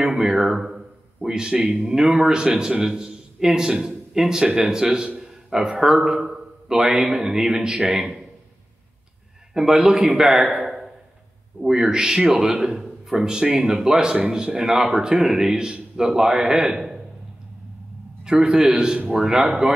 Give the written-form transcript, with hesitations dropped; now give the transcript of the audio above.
Mirror, we see numerous incidences of hurt, blame, and even shame. And by looking back, we are shielded from seeing the blessings and opportunities that lie ahead. Truth is, we're not going